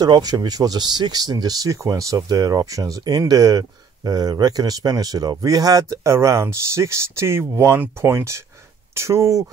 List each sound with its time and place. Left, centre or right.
0.0 s speech: right